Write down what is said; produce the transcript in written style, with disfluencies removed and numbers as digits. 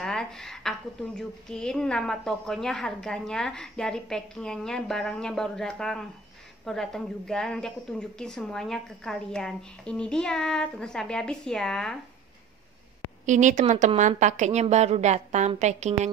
Aku tunjukin nama tokonya, harganya, dari packingannya, barangnya baru datang juga. Nanti aku tunjukin semuanya ke kalian. Ini dia, tonton sampai habis ya. Ini teman-teman, paketnya baru datang, packingannya.